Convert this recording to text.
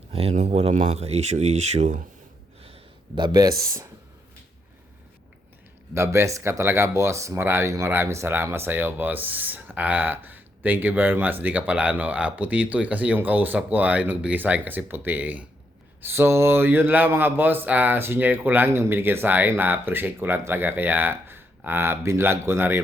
Ayan oh, walang mga ka-issue-issue. The best. The best ka talaga, boss. Maraming maraming salamat sa iyo, boss. Thank you very much. Di ka pala ano, puti ito eh, kasi yung kausap ko ay nagbigay sa akin kasi puti eh. So, yun lang mga boss. Senior ko lang yung binigay sa akin. Na-appreciate ko lang talaga kaya binlog ko na rin.